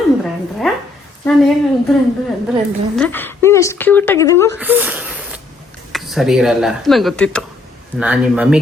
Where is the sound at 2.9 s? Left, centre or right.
Centre.